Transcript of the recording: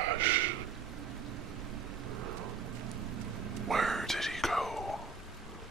Where did he go?